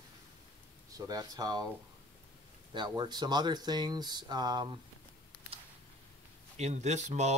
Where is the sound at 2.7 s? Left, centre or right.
Centre.